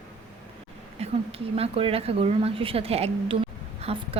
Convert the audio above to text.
এখন কিমা করে রাখা গরুর মাংসের সাথে একদম হাফ কাপ।